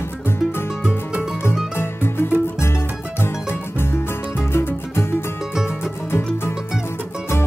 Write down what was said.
(no speech)